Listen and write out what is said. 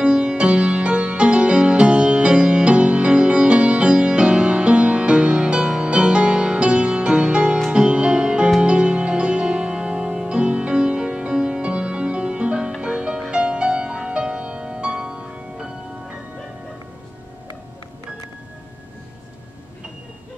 (no speech)